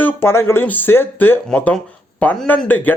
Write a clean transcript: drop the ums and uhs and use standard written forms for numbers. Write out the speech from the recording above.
படங்களையும் சேர்த்து மொத்தம் 12.